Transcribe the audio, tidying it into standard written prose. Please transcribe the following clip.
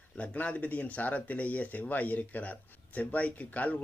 லக்னாதிபதியின் சாரத்திலேயே செவ்வாய் இருக்கிறார். செவ்வாய்க்கு கால்